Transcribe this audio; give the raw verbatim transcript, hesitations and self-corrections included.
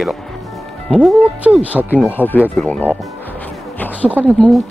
けど。もうちょい先のはずやけどな。さすがにもう。